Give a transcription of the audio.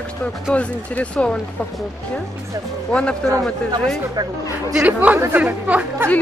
Так что, кто заинтересован в покупке, он на втором этаже. Телефон, телефон.